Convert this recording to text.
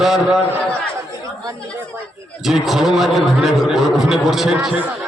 যিনি খলনায়কের অভিনয় করছেন।